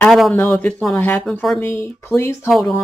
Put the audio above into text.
I don't know if it's going to happen for me. Please hold on.